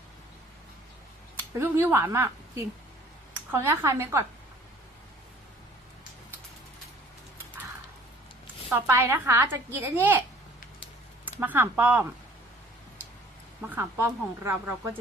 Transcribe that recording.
แต่ลูกนี้หวานมากจริง ขออนุญาตคายเม็ดก่อน ต่อไปนะคะ จะกินอันนี้ มะขามป้อม มะขามป้อมของเราเราก็จะ